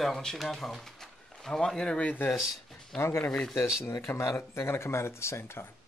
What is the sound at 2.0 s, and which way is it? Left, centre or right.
Speech, left.